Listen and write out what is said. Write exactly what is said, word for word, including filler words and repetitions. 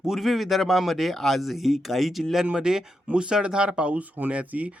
पूर्वी विदर्भामध्ये आजही काही जिल्ह्यांमध्ये मुसळधार पाऊस होण्याची.